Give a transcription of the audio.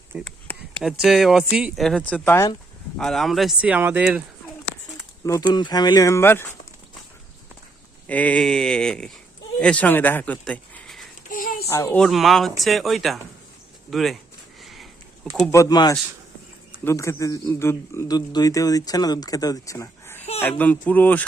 হচ্ছে অসি, এর হচ্ছে তায়ান, আর আমরা এসেছি আমাদের নতুন ফ্যামিলি মেম্বার এর সঙ্গে দেখা করতে। আর ওর মা হচ্ছে ওইটা দূরে, খুব বদমাস, দুধ খেতে দুধ দুধ দুইতেও দিচ্ছে না, দুধ খেতেও দিচ্ছে না, একদম পুরো।